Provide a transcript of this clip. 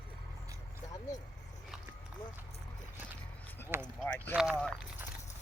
Oh my God.